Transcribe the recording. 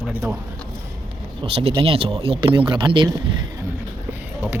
Tulad dito. So saglit lang yan. So i-open mo yung grab handle. Open.